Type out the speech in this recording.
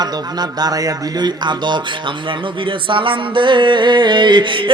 আদব না দাঁড়াইয়া দিলই আদব। আমরা নবীরে সালাম দেই।